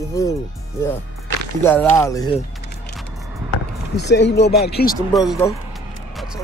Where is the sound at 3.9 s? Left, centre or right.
Left.